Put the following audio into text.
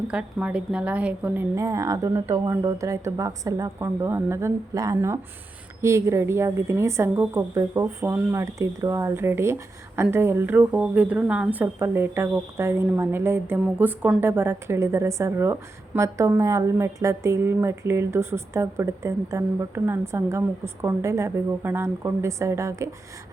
Cut ಮಾಡಿದ್ನಲ್ಲ ಹೇಗೂ ನಿನ್ನೆ, ಅದನ್ನು ತೊಗೊಂಡೋದ್ರಾಯ್ತು ಬಾಕ್ಸಲ್ಲಿ ಹಾಕ್ಕೊಂಡು ಅನ್ನೋದೊಂದು ಪ್ಲ್ಯಾನು. ಈಗ ರೆಡಿಯಾಗಿದ್ದೀನಿ, ಸಂಘಕ್ಕೆ ಹೋಗಬೇಕು. ಫೋನ್ ಮಾಡ್ತಿದ್ರು ಆಲ್ರೆಡಿ. ಅಂದರೆ ಎಲ್ಲರೂ ಹೋಗಿದ್ರು, ನಾನು ಸ್ವಲ್ಪ ಲೇಟಾಗಿ ಹೋಗ್ತಾಯಿದ್ದೀನಿ. ಮನೇಲೇ ಇದ್ದೆ, ಮುಗಿಸ್ಕೊಂಡೇ ಬರೋಕ್ಕೆ ಹೇಳಿದ್ದಾರೆ ಸರ್ರು. ಮತ್ತೊಮ್ಮೆ ಅಲ್ಲಿ ಮೆಟ್ಲತ್ತಿ ಇಲ್ಲಿ ಮೆಟ್ಲು ಇಳಿದು ಸುಸ್ತಾಗಿಬಿಡುತ್ತೆ ಅಂತ ಅಂದ್ಬಿಟ್ಟು ನಾನು ಸಂಘ ಮುಗಿಸ್ಕೊಂಡೆ ಲ್ಯಾಬಿಗೆ ಹೋಗೋಣ ಅಂದ್ಕೊಂಡು ಡಿಸೈಡಾಗಿ.